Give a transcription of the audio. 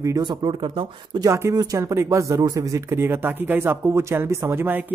Videos upload करता हूं, तो जाके भी उस चैनल पर एक बार जरूर से विजिट करिएगा, ताकि गाइस आपको वो चैनल भी समझ में आए कि।